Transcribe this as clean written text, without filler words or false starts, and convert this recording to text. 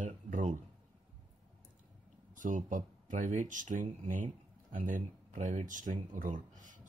Role. So private string name and then private string role.